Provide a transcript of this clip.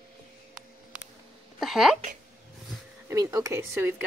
What the heck? I mean, okay, so we've got